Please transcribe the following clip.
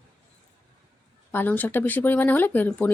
পালং শাকটা বেশি পরিমাণে হলে পনির।